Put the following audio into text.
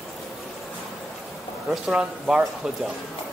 Restaurant, bar, hotel.